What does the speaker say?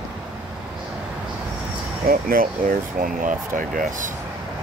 Oh, no, there's one left, I guess.